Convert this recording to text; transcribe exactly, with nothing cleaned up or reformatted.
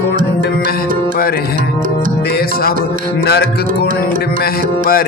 कुंड मह पर हैं, ते सब नरक कुंड मह पर।